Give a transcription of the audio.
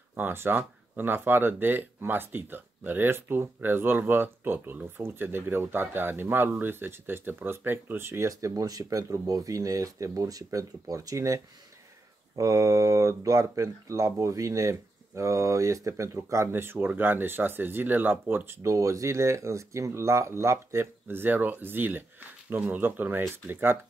Așa, în afară de mastită. Restul rezolvă totul. În funcție de greutatea animalului se citește prospectul și este bun și pentru bovine, este bun și pentru porcine. Doar la bovine este pentru carne și organe 6 zile, la porci 2 zile, în schimb la lapte 0 zile. Domnul doctor mi-a explicat.